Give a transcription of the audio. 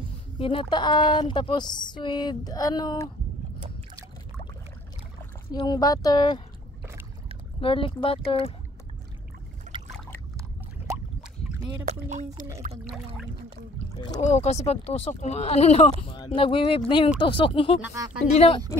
Ginataan, tapos with ano, yung butter, garlic butter. Mahirap hulihin sila eh pag malalim ang tubig. Oo, kasi pag tusok mo, ano no, nagwi-wave na yung tusok mo. Hindi na.